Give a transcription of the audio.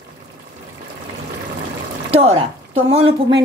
Τώρα, το μόνο που μένει